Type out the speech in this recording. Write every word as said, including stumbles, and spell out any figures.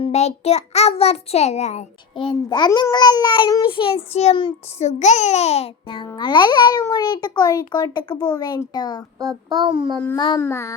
Back to our channel. എന്താ നിങ്ങളെല്ലാരും വിശേഷം? സുഖല്ലേ? ഞങ്ങളെല്ലാരും കൂടിയിട്ട് കോഴിക്കോട്ടേക്ക് പോവേട്ടോ. പപ്പ, ഉമ്മമ്മ.